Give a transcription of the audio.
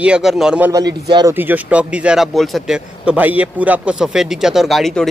ये अगर नॉर्मल वाली डिज़ायर होती, जो स्टॉक डिज़ायर आप बोल सकते हो, तो भाई ये पूरा आपको सफ़ेद दिख जाता और गाड़ी थोड़ी।